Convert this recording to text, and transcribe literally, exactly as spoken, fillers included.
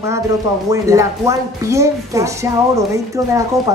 Madre o tu abuela, la cual piensa que echa oro dentro de la copa.